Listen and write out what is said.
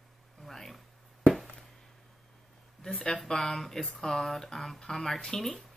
Right. This F-bomb is called Palm Martini.